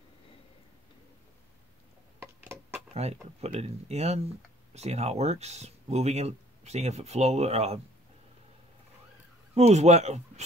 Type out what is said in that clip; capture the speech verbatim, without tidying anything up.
All right, put it in, seeing how it works, moving it, seeing if it flows, uh, moves well,